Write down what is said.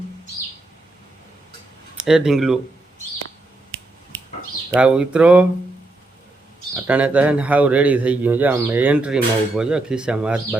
એ ઢીંગલું તાવ ઉતરો. અટાણે તો હે ને હાવ રેડી થઈ ગયું છે. આમ એન્ટ્રીમાં ઊભો છે, ખિસ્સામાં હાથ.